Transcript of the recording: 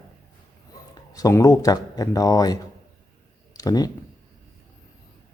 ส่งรูปจาก Android ตัวนี้